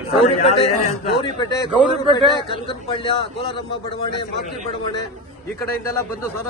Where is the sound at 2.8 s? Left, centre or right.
Centre.